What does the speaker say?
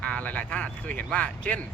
หลาย ๆ ท่านอาจจะเคยเห็นว่า เช่น